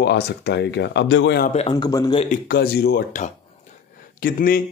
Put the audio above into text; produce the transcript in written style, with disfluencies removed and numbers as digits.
आ सकता है क्या। अब देखो यहाँ पे अंक बन गए 1 0 8, कितनी?